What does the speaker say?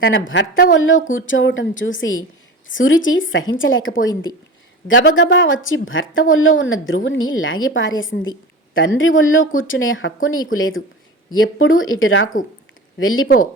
తన భర్త ఒల్లో కూర్చోవటం చూసి సురుచి సహించలేకపోయింది. గబగబా వచ్చి భర్త ఒల్లో ఉన్న ధ్రువుణ్ణి లాగిపారేసింది. తండ్రి ఒల్లో కూర్చునే హక్కు నీకు లేదు, ఎప్పుడూ ఇటు రాకు, వెళ్ళిపో.